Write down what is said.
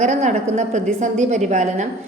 പകരം നടക്കുന്ന പ്രതിസന്ധി പരിപാലനം.